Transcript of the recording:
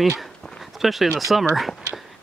Especially in the summer.